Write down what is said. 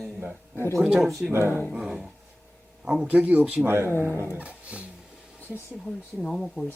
네. 그래요. 그렇죠. 없이 네. 아무 격이 없이 말이야. 네. 그러네요. 70 훨씬 넘어 보이시.